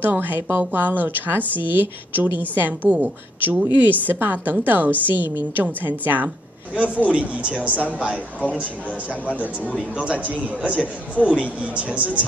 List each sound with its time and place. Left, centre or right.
0.0 s a woman's voice: right
0.4 s a woman's voice: right
0.7 s a woman's voice: right
7.1 s speech: right
9.8 s speech: right
10.2 s speech: right